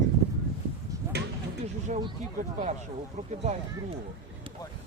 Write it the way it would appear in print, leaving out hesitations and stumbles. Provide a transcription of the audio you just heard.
Ну ти ж уже утік від першого, прокидай другого.